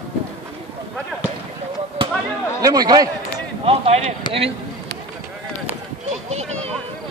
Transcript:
Лемо, играй! Еми.